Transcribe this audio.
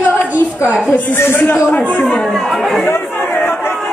Dívka, jako jestli jste si toho nevšimli.